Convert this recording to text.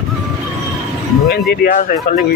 নৈন দি দিয়া আছে এইফালে।